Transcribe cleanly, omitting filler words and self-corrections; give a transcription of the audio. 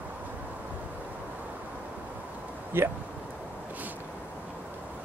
Yeah.